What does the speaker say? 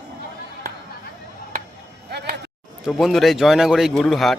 তো বন্ধুরা, এই জয়নগর এই গরুর হাট।